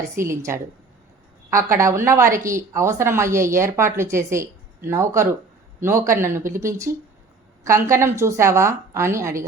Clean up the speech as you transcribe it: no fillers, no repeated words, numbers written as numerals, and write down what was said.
పరిశీలించాడు. అక్కడ ఉన్నవారికి అవసరమయ్యే ఏర్పాట్లు చేసే నౌకరు నూకన్నను పిలిపించి, కంకణం చూశావా అని అడిగాడు.